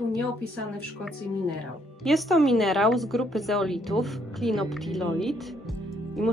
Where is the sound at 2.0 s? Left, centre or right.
Centre.